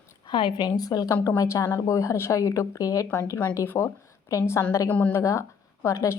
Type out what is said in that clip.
Hi friends, welcome to my channel Bhuvi Harsha YouTube create 2024. Friends, అందరికీ ముందుగా వరలక్ష్మి.